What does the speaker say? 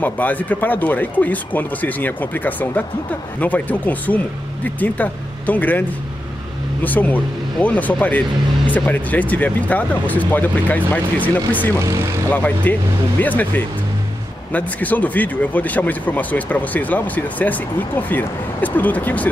Uma base preparadora. E com isso, quando vocês vinham com a aplicação da tinta, não vai ter um consumo de tinta tão grande no seu muro ou na sua parede. E se a parede já estiver pintada, vocês podem aplicar esmalte resina por cima. Ela vai ter o mesmo efeito. Na descrição do vídeo eu vou deixar mais informações para vocês lá, vocês acessem e confiram. Esse produto aqui vocês